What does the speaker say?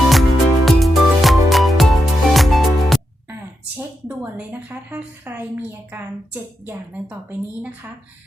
เช็คด่วนเลยนะคะ ถ้าใครมีอาการ 7 อย่างดังต่อไปนี้นะคะ